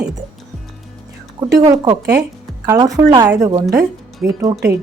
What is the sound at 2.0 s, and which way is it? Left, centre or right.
Speech, right.